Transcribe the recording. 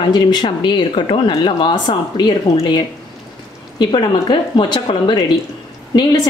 5 நிமிஷம் அப்படியே இருக்கட்டும். நல்லா வாசம் அப்படியே இருக்கும் உள்ளேயே. இப்போ நமக்கு மொச்சை குழம்பு ரெடி. நீங்களும்.